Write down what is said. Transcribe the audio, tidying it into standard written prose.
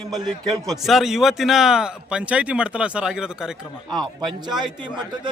ನಿಮ್ಮಲ್ಲಿ ಕೇಳ್ಕೊತೀನಿ. ಸರ್, ಇವತ್ತಿನ ಪಂಚಾಯಿತಿ ಮಾಡ್ತಲ್ಲ ಸರ್ ಆಗಿರೋದು ಕಾರ್ಯಕ್ರಮ? ಪಂಚಾಯಿತಿ ಮಟ್ಟದಲ್ಲಿ.